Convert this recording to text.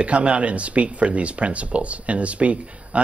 To come out and speak for these principles and to speak.